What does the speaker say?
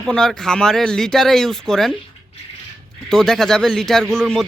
আপনার খামারের লিটারে ইউজ করেন তো দেখা যাবে লিটারগুলোর মধ্যে।